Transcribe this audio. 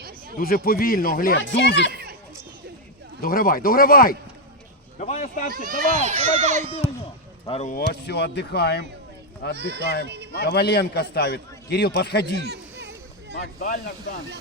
Дуже повільно, Глеб, дуже. Догравай, догравай! Давай, Остапчик, давай, давай, давай, йди на нього. Хорош, все, отдыхаем. Отдыхаем. Коваленко ставит. Кирилл, подходи. Макс, дальня штанга.